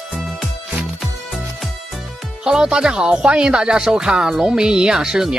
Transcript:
Hello，大家好，欢迎大家收看农民营养师。